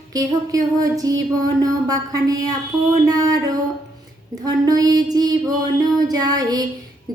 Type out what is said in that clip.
কেহ কেহ জীবন বাখানে আপনার, ধন্য এ জীবন যায়।